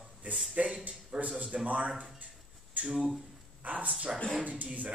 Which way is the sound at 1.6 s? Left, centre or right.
Right.